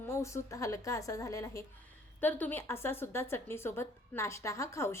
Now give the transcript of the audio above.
मऊसूत हलका असा झालेला आहे. तर तुम्ही असासुद्धा चटणीसोबत नाश्ता हा खाऊ.